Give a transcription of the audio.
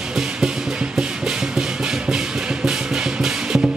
(no speech)